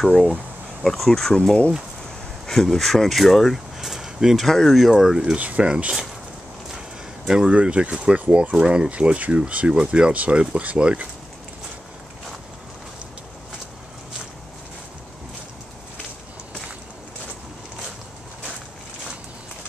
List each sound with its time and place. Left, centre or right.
0.8 s speech: centre
1.3 s speech: centre
2.4 s speech: centre
4.9 s speech: centre
5.4 s speech: right
5.7 s speech: centre
7.2 s speech: centre